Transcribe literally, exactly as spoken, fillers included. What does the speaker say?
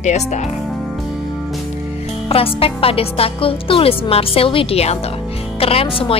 Desta. Respect Pak Destaku, tulis Marshel Widianto. Keren semua.